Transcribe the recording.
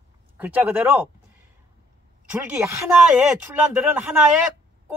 글자 그대로 줄기 하나의 춘란들은 하나의